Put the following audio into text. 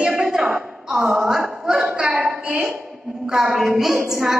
पत्र और post card के मुकाबले में ज्यादा।